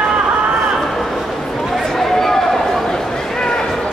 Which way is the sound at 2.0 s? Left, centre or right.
Centre.